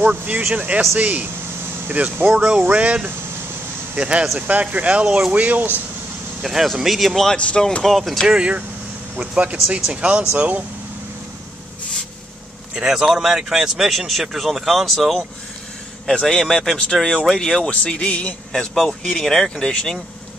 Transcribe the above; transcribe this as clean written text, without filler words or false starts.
Ford Fusion SE. It is Bordeaux red. It has a factory alloy wheels. It has a medium light stone cloth interior with bucket seats and console. It has automatic transmission, shifters on the console. Has AM/FM stereo radio with CD. Has both heating and air conditioning.